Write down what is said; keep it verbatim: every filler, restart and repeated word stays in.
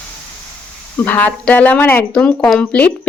ভাত ডাল আমার একদম কমপ্লিট।